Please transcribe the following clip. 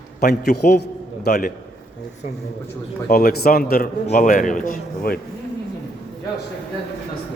Пантюхов далі. Олександр Валерійович. Ви. Ні. Я людина.